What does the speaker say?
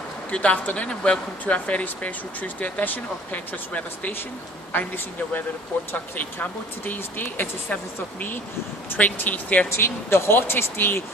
Good afternoon and welcome to a very special Tuesday edition of Petra's Weather Station. I'm the senior weather reporter Craig Campbell. Today's date is the 7th of May 2013, the hottest day